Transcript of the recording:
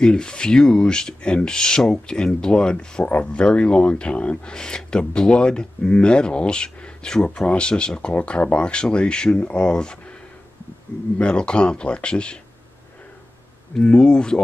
Infused and soaked in blood for a very long time. The blood metals, through a process called carboxylation of metal complexes, moved.